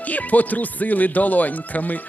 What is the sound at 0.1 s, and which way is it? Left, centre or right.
Speech, left.